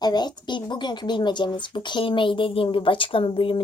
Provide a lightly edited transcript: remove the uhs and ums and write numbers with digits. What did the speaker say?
Evet, bugünkü bilmecemiz bu kelimeyi dediğim gibi açıklama bölümünde.